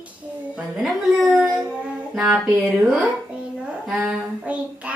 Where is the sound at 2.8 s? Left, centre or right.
Centre.